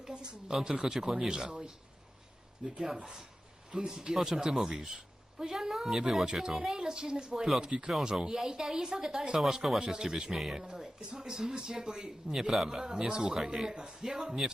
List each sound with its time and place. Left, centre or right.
0.0 s speech: centre
2.7 s speech: centre